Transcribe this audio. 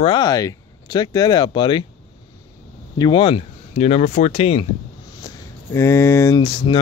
Rye, check that out, buddy. You won. You're number 14. And